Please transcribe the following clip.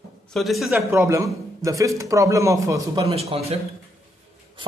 So this is that problem, the fifth problem of supermesh concept.